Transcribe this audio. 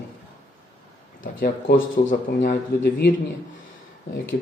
Так як Костюл заповняють люди вірні, які